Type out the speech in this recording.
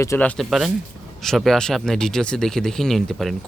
চলে আসতে পারেন, শপে আসে আপনি ডিটেলসে দেখে দেখে নিয়ে নিতে পারেন।